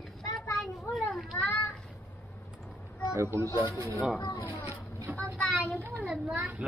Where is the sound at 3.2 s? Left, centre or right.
Right.